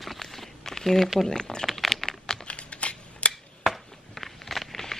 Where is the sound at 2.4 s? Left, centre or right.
Left.